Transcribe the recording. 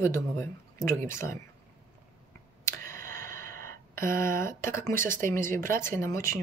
Выдумываем, другими словами. Так как мы состоим из вибраций, нам очень